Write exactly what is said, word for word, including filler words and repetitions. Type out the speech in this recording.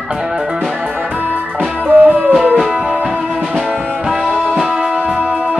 (no speech)